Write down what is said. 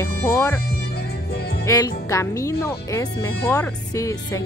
Mejor, el camino es mejor si se